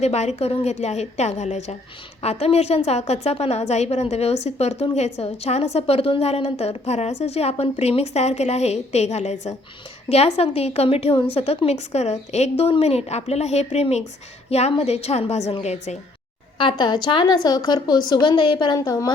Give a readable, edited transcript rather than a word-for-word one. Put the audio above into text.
बारीक करून घेतल्या आहेत त्या घालायच्या. आता मिरच्यांचा कच्चापणा जाईपर्यंत व्यवस्थित परतून घ्यायचं. छान असं परतून झाल्यानंतर फराळाचं जे आपण प्रीमिक्स तयार केलं आहे ते घालायचं. गॅस अगदी कमी ठेवून सतत मिक्स करत 1-2 मिनिट आपल्याला हे प्रीमिक्स यामध्ये छान भाजून घ्यायचं आहे. आता छान असं खरपूस सुगंध येईपर्यंत.